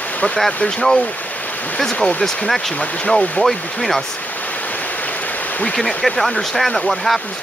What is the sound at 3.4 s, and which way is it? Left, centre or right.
Speech, centre.